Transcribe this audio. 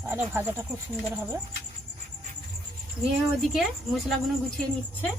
তাহলে ভাজাটা খুব সুন্দর হবে। নিয়ে ওদিকে মশলাগুলো গুছিয়ে নিচ্ছে।